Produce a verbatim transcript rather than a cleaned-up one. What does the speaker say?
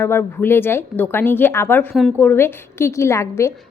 বারবার ভুলে যায়, দোকানে গিয়ে আবার ফোন করবে কি কি লাগবে।